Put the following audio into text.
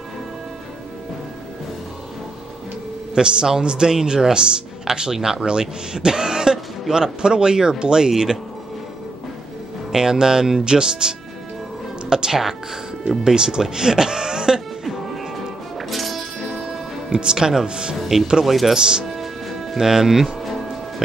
This sounds dangerous. Actually, not really. You want to put away your blade and then just attack, basically. It's kind of... You put away this, then...